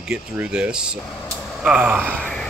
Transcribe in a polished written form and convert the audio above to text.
Get through this.